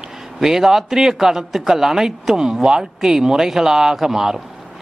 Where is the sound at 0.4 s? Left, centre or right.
Centre.